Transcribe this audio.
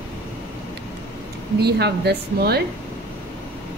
We have the small.